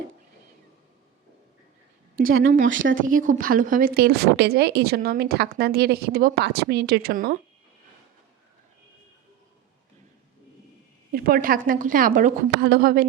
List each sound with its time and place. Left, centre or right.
2.6 s speech: right
2.9 s a woman's voice: right
11.1 s a woman's voice: right